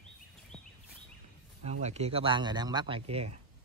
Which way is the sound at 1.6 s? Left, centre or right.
Right.